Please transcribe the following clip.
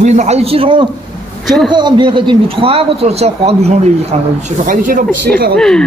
那还有几双，这个棉鞋都没穿过，这在黄土上的一看，其实还有几双皮鞋。